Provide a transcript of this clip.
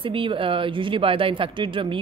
भी usually by the infected meat.